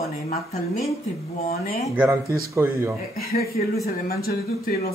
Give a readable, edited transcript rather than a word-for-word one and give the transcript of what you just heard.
Ma talmente buone. Garantisco io. Che lui se le mangiate tutte, io lo